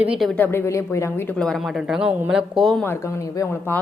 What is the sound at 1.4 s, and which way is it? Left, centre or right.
Speech, centre.